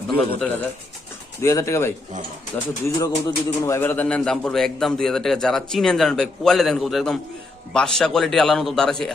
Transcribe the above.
নম্বর কবুতর কাছে 2000 টাকা ভাই। দর্শক, দুই জোড়া কবুতর যদি কোনো ভাই বেড়াদার নেন, দাম পড়বে একদম 2000 টাকা। যারা চিনেন জানেন ভাই, কোয়ালিটি দেখেন কবুতর একদম বাদশা কোয়ালিটি আলাদা মতো দাঁড়াচ্ছে।